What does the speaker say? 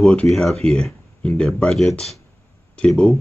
What we have here in the budget table.